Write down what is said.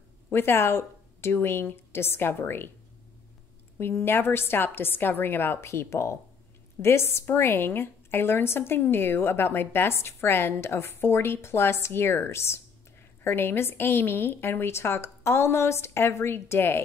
without doing discovery. We never stop discovering about people. This spring, I learned something new about my best friend of 40 plus years. Her name is Amy, and we talk almost every day.